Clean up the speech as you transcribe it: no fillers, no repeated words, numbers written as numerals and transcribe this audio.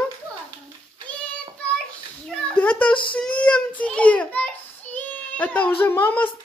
Это шлем тебе! Это уже мама.